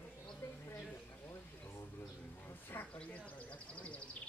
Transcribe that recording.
Svako jutro ga čujem.